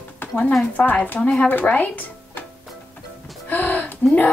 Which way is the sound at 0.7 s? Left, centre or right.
Left.